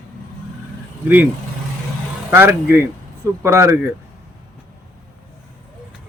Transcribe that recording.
Green, farad green சூப்பராக இருக்குது.